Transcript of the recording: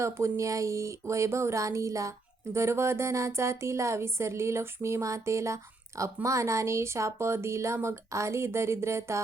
पुण्याई वैभव राणीला, गर्व धनाचा तिला विसरली लक्ष्मी मातेला. अपमानाने शाप दिला मग आली दरिद्रता.